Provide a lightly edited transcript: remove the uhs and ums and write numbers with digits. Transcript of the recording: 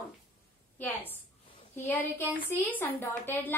Yes. Here you can see some dotted